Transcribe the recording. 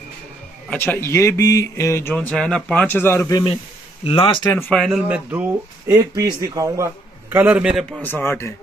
अच्छा, ये भी जो है ना 5000 रुपये में last and final में दो एक पीस दिखाऊंगा। कलर मेरे पास 8 है।